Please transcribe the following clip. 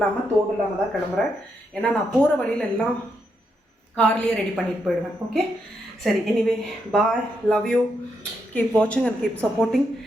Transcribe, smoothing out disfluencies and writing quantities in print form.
இல்லாமல் தோடு இல்லாமல் தான் கிளம்புறேன். ஏன்னா நான் போகிற வழியில எல்லாம் கார்லேயே ரெடி பண்ணிட்டு போயிடுவேன். ஓகே, சரி, anyway bye, love you, keep வாட்சிங் and keep supporting.